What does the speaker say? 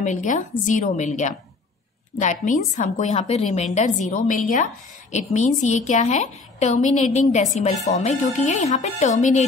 मिल गया? 0 मिल गया। That means हमको यहाँ पे रिमाइंडर 0 मिल गया। It means ये क्या है? Terminating decimal form है, क्योंकि ये यहाँ पे टर्मिनेट।